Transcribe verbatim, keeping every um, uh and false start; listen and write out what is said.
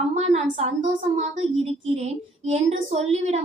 அம்மா நான் சந்தோஷமாக இருக்கிறேன் என்று சொல்லிவிட.